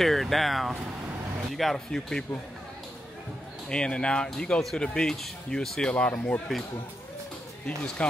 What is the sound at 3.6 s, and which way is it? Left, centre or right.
Speech, centre.